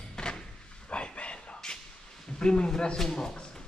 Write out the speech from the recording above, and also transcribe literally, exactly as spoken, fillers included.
Vai bello. Il primo ingresso in box.